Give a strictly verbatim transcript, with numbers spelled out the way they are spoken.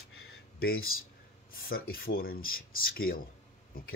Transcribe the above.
Base, thirty-four inch scale. Okay.